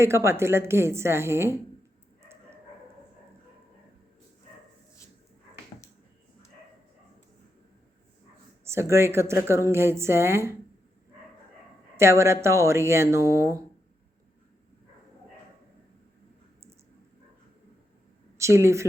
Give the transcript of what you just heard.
एका पातेल्यात घ्यायचं आहे. सगळं एकत्र करून घ्यायचं आहे. त्यावर आता ऑरिगॅनो, चिली.